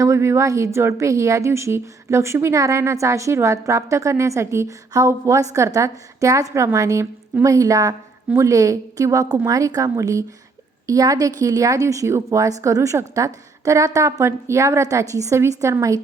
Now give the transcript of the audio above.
नवविवाहित जोडपेही या दिवशी लक्ष्मीनारायणाचा आशीर्वाद प्राप्त करण्यासाठी हा उपवास करतात. त्याचप्रमाणे महिला, मुले किंवा कुमारिका मुली या देखील या दिवशी उपवास करू शकतात. तर आता आपण या व्रताची सविस्तर माहिती.